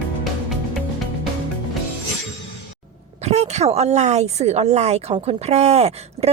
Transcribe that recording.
แพร่ข่าวออนไลน์ สื่อออนไลน์ของคนแพร่